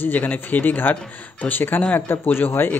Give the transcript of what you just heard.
যেখানে ফেরিঘাট, তো সেখানেও একটা পুজো হয়।